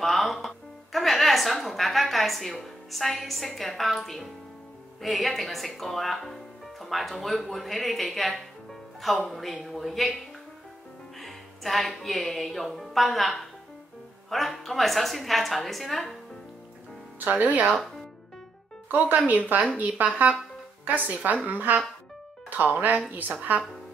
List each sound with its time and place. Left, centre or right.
0.0 s music: centre
0.9 s a woman's voice: centre
17.2 s speech: right
18.9 s speech: right
21.1 s speech: right